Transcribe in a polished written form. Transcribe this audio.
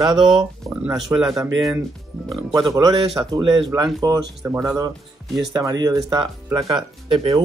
Con una suela también, bueno, en cuatro colores, azules, blancos, este morado y este amarillo de esta placa TPU.